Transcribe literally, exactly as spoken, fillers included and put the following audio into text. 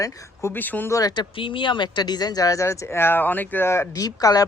খুবই সুন্দর একটা প্রিমিয়াম একটা ডিজাইন। যারা যারা অনেক ডিপ কালার।